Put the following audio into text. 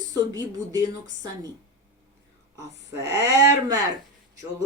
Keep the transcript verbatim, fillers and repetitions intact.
Собі будинок самі. А фермер, чоловік.